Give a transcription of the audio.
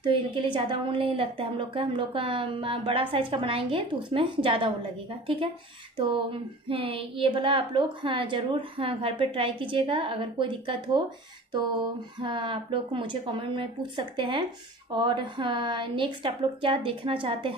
तो इनके लिए ज़्यादा ऊन नहीं लगता है। हम लोग का बड़ा साइज का बनाएंगे तो उसमें ज़्यादा ऊन लगेगा, ठीक है। तो ये वाला आप लोग ज़रूर घर पे ट्राई कीजिएगा। अगर कोई दिक्कत हो तो आप लोग मुझे कमेंट में पूछ सकते हैं। और नेक्स्ट आप लोग क्या देखना चाहते हैं।